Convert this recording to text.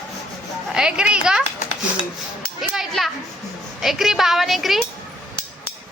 ఎగిరి ఇగో ఇగో ఇట్లా ఎగిరి, భావన ఎగిరి.